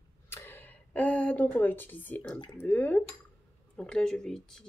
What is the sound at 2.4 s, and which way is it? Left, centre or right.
Speech, centre.